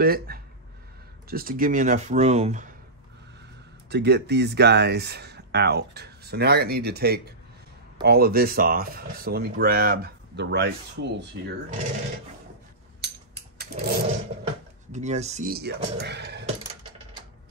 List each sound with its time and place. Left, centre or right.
0.0 s speech: right
3.9 s speech: right
13.0 s a sound: right
14.9 s speech: right